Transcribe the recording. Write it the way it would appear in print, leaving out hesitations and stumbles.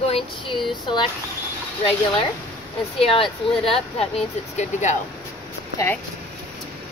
Going to select regular and see how it's lit up. That means it's good to go. Okay.